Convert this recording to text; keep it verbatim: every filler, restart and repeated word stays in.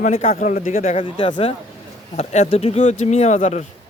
মানে কাকরাইলের দিকে দেখা দিতে আছে। আর এতটুকু হচ্ছে মিয়া বাজারের।